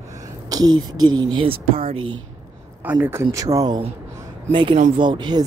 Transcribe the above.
Keith getting his party under control, making them vote his